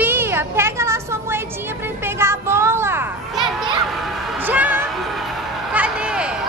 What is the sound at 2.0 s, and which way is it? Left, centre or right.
Children playing, centre.